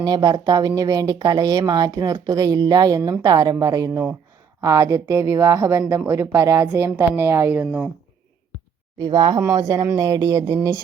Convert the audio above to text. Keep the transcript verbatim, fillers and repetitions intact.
ഭർത്താവിന് വേണ്ടി കലയെ മാറ്റി നിർത്തുകയില്ല എന്നും താരം പറയുന്നു. ആദ്യത്തെ വിവാഹബന്ധം ഒരു പരാജയം തന്നെയായിരുന്നു. വിവാഹമോചനം നേടിയതിന്.